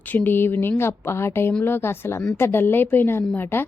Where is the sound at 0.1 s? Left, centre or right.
Left.